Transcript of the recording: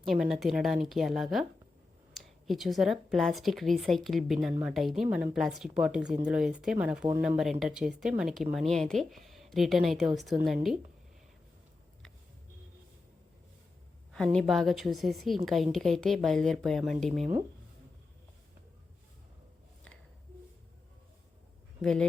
ఏమన్నా తినడానికి అలాగా. ఇది చూసారా, plastic recycle bin అనమాట ఇది. మనం ప్లాస్టిక్ బాటిల్స్ ఇందులో వేస్తే మన phone number enter చేస్తే మనకి మనీ అయితే రిటర్న్ అయితే వస్తుందండి. అన్నీ బాగా చూసేసి ఇంకా ఇంటికైతే బయలుదేరిపోయామండి మేము. వెళ్ళే.